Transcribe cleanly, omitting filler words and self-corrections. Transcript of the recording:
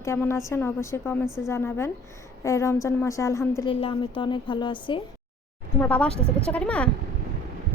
কেমন আছেন অবশ্যই কমেন্টসে জানাবেন। এই রমজান মাসে আলহামদুলিল্লাহ আমি তো অনেক ভালো আছি। তোমার বাবা আসতেছে, বুঝছো কারিমা?